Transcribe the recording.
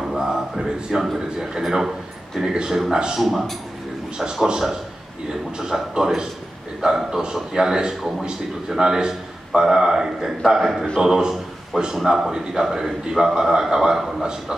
La prevención de violencia de género tiene que ser una suma de muchas cosas y de muchos actores, tanto sociales como institucionales, para intentar entre todos pues una política preventiva para acabar con la situación.